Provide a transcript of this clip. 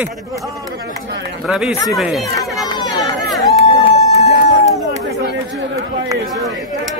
Bravissime! Andiamo a fare il giro del paese.